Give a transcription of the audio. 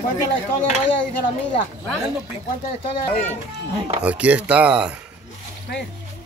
Cuenta la historia de ella, dice la Mila. Cuenta la historia. Aquí está.